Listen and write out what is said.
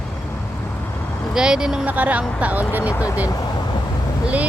Gaya din ng nakaraang taon, ganito din.